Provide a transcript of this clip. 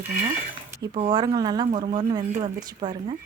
இப்போ ஓரங்கள் நல்லா மொறு மொறுன்னு வெந்து வந்துருச்சு பாருங்கள்.